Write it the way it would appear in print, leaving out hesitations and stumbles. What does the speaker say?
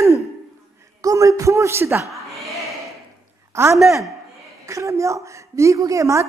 꿈을 품읍시다. 아멘. 그러며 미국의